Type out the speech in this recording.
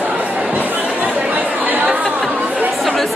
Sur le